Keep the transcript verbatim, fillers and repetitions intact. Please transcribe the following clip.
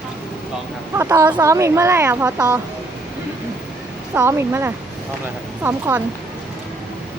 ลองครับ พอตอซ้อมอีกเมื่อไหร่อ่ะพอตอ ซ้อมอีกเมื่อไหร่ ซ้อมอะไรครับ ซ้อมคอน